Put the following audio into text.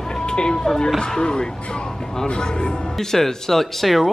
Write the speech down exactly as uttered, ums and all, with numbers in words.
It came from yours truly, honestly. You said, so, say your